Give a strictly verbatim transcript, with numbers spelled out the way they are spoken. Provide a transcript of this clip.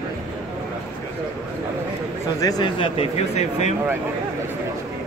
So this is a diffusive film.